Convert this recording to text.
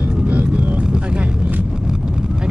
We gotta get off this Okay.